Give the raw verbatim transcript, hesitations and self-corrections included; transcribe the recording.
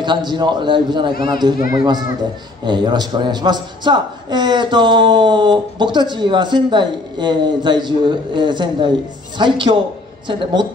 感じのライブじゃないかなというふうに思いますので、えー、よろしくお願いします。さあ、えーと、僕たちは仙台、えー、在住、えー、仙台最強、仙台最